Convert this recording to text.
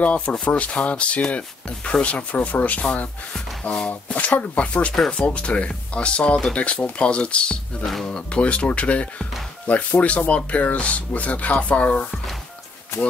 It on for the first time, seen it in person for the first time. I tried my first pair of foams today. I saw the next Foamposites in the employee store today. Like 40 some odd pairs within half hour.